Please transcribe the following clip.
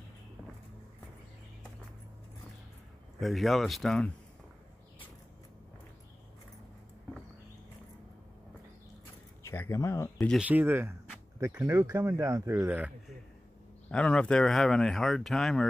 There's Yellowstone. Check him out. Did you see the canoe coming down through there? I don't know if they were having a hard time or